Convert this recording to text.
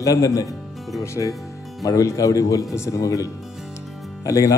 എല്ലാം തന്നെ ഒരുപക്ഷെ മഴവിൽ കാവടി പോലത്തെ സിനിമകളിൽ അല്ലെങ്കിൽ.